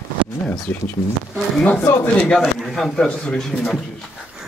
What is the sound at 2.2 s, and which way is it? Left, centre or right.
Speech, centre.